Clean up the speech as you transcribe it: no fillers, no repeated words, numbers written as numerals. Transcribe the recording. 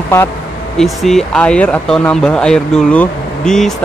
Tempat isi air atau nambah air dulu di.